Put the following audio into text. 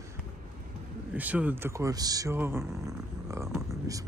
И все такое, все весьма.